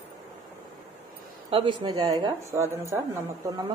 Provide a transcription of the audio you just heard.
अब इसमें जाएगा स्वाद अनुसार नमक। तो नमक।